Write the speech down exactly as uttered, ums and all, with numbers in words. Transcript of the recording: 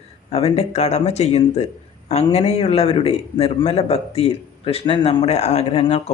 അവന്റെ കടമ ചെയ്യുന്നത്. അങ്ങനെയുള്ളവരുടെ നിർമ്മല ഭക്തിയിൽ കൃഷ്ണൻ നമ്മുടെ ആഗ്രഹങ്ങൾക്കൊപ്പം.